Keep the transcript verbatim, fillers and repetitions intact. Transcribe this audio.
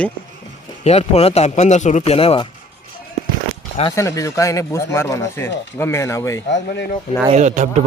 Headphone હતા પંદરસો રૂપિયાના આવ્યા. આ છે ને બીજું કાંઈ નહીં, બૂસ મારવાના છે ગમે એના હોય. અને આ એ ધબધબ.